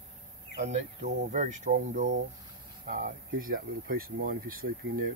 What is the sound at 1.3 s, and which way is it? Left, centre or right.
Speech, right.